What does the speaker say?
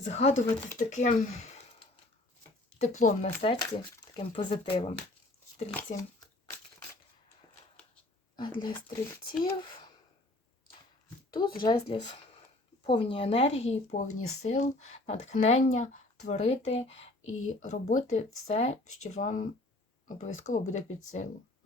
Згадувати з таким теплом на серці, таким позитивом. Стрільці. А для стрільців туз жезлів. Повні енергії, повні сил, натхнення творити і робити все, що вам обов'язково буде під силу.